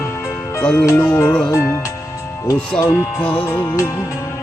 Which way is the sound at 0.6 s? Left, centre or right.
Centre.